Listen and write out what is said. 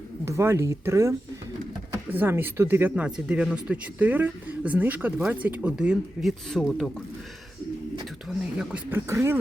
2 літри. Замість 119,94, знижка 21%. Тут вони якось прикрили.